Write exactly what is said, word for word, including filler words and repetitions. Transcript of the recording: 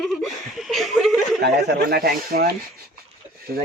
काळ्या, सर्वांना thanks म्हण. तुझा.